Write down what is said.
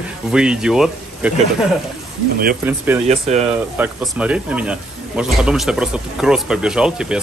Вы идиот, как это. Ну, я, в принципе, если так посмотреть на меня, можно подумать, что я просто тут кросс пробежал, типа я.